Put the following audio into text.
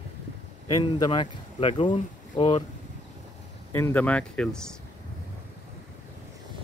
In Damac Lagoon or in Damac Hills.